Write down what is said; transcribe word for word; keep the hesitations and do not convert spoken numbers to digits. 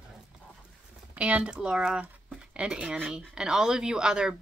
And Laura and Annie and all of you other